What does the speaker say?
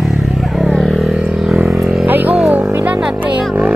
Ay, oo, pila na te.